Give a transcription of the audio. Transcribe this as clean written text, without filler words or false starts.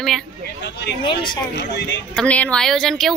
તમને એનું આયોજન કેવું?